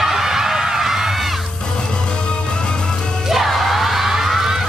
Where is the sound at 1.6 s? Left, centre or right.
Centre.